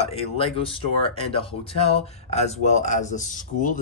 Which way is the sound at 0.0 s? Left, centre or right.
Centre.